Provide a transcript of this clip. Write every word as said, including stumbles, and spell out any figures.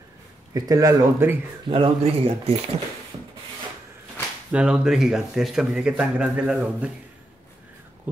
Esta es la laundry, una laundry gigantesca. Una laundry gigantesca, mire qué tan grande es la laundry.